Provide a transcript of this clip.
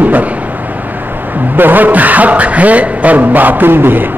पर बहुत हक है और बातिल भी है।